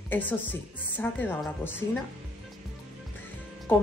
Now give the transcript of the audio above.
Eso sí, se ha quedado la cocina con